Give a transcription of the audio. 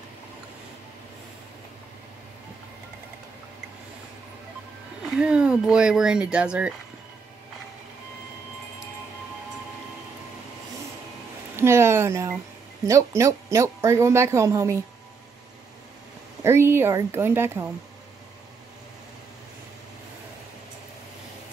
Oh boy, we're in the desert. Oh no. Nope, nope, nope. We're going back home, homie. We are going back home.